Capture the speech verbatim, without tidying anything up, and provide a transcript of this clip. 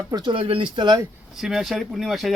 তারপর চলে আসবেন নিচতলায় সীমা শাড়ি, পূর্ণিমা শাড়ি।